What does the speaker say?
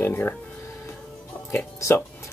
In here. Okay, so.